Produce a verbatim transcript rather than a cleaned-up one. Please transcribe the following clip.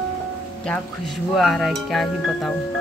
क्या खुशबू आ रहा है, क्या ही बताऊँ।